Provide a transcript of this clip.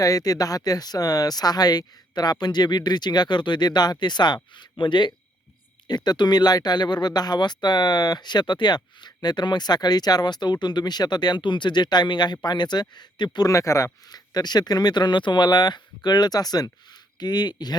आहे ते 10 ते 6 आहे. तर आपण जे बी ड्रिचिंगा करतोय ते 10 ते 6, म्हणजे एक तर तुम्ही लाईट आल्याबरोबर 10 वाजता शेतात या, नाहीतर मग सकाळी 4 वाजता उठून तुम्ही शेतात या आणि तुमचं जे टायमिंग आहे पाण्याचं ते पूर्ण करा. तर शेतकरी मित्रांनो, तुम्हाला कळलंच असन की ह्या.